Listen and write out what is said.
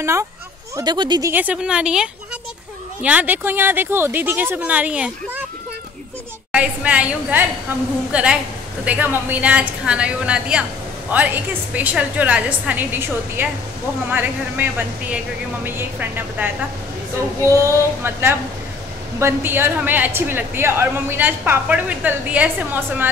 बनाओ, वो देखो दीदी कैसे बना रही है। यहाँ देखो, यहाँ देखो दीदी कैसे बना रही है। गाइस मैं आई हूँ घर, हम घूम कर आए तो देखा मम्मी ने आज खाना भी बना दिया। और एक स्पेशल जो राजस्थानी डिश होती है वो हमारे घर में बनती है, क्योंकि मम्मी की एक फ्रेंड ने बताया था, तो वो बनती है और हमें अच्छी भी लगती है। और मम्मी ने आज पापड़ भी तल दिया ऐसे मौसम में।